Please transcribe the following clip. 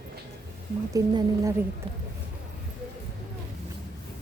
Mga tinda nila rito.